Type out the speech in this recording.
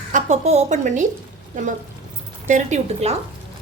அப்பப்போ ஓப்பன் பண்ணி நம்ம பெரட்டி விட்டுக்கலாம்.